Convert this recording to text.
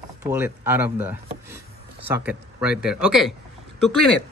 Pull it out of the socket right there. Okay, to clean it.